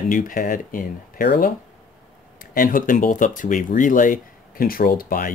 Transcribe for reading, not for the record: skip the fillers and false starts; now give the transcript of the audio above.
NuPad in parallel and hook them both up to a relay controlled by